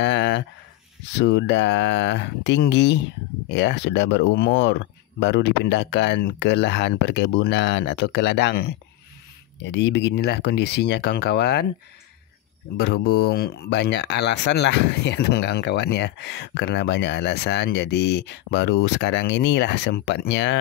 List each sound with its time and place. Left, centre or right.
0.0 s a sound: left
1.1 s speech: left
12.7 s speech: left